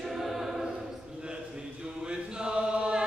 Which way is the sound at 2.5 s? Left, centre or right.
Right.